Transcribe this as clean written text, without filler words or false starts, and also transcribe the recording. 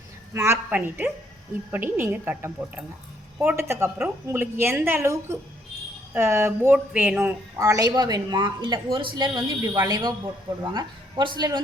Mark பண்ணிவிட்டு இப்படி நீங்கள் கட்டம் போட்டுருங்க. போட்டதுக்கப்புறம் உங்களுக்கு எந்த அளவுக்கு போட் வேணும், வளைவாக வேணுமா, இல்லை ஒரு சிலர் வந்து இப்படி வளைவாக போட் போடுவாங்க, ஒரு சிலர் வந்து.